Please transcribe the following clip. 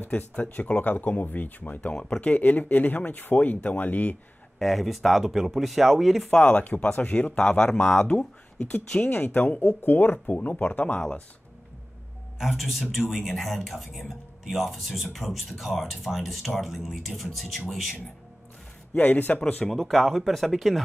Ter te colocado como vítima, então, porque ele realmente foi, então, ali revistado pelo policial e ele fala que o passageiro estava armado e que tinha, então, o corpo no porta-malas. After subduing and handcuffing him, the officers approached the car to find a startlingly different situation. E aí ele se aproxima do carro e percebe que não.